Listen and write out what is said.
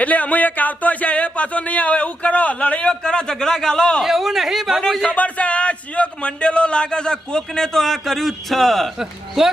એટલે અમે એક આવતો છે એ પાછો નહીં આવે એવું કરો, લડાઈઓ કરો, ઝઘડા ગાલો. એવું નહીં બાબુજી. મને ખબર છે આ શિયોક મંડેલો લાગે છે, કોકને તો આ કર્યું જ છે. કોઈ.